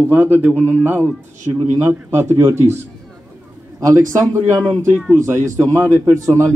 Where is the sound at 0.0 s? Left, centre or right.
Right.